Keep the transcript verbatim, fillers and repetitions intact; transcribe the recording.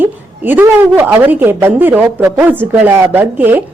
ಇದುವರೆಗೂ ಅವರಿಗೆ ಬಂದಿರೋ ಪ್ರಪೋಸ್ಗಳ ಬಗ್ಗೆ.